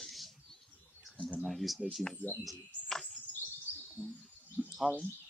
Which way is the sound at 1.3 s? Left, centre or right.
Centre.